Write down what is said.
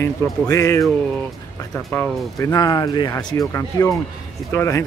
En tu apogeo, has tapado penales, has sido campeón y toda la gente.